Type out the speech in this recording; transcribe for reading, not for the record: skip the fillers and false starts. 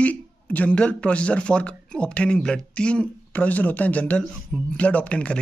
General procedure for obtaining blood, तीन procedure होते हैं general blood obtain करने।